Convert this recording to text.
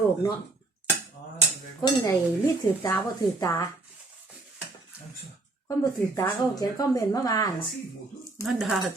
ลกเนาะ คนไหนมีถือตาบ่ถือตา คนบ่ถือตาเขาเขียนคอมเมนต์มาว่าล่ะ Bensinmotor. มาด่า